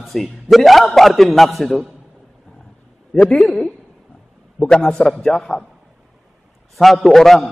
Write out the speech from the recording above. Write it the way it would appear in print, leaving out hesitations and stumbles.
Jadi apa arti nafs itu? Ya diri, bukan hasrat jahat. Satu orang.